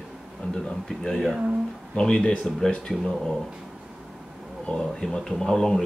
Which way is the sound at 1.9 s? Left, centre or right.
Centre.